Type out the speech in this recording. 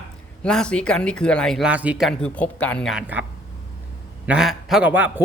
ราศีกันนี่คืออะไร ราศีกันคือภพการงานครับ นะฮะเท่ากับว่า